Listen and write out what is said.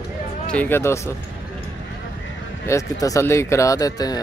ठीक है दोस्तों, इसकी तसल्ली करा देते हैं।